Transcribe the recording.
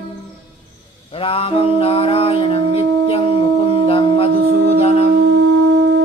रामं नारायणं नित्यं मुकुन्दं मधुसूदनम्।